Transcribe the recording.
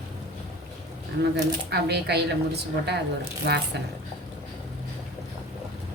நமக்கு வந்து அப்படியே கையில் முறித்து போட்டால் அது ஒரு வாசனை.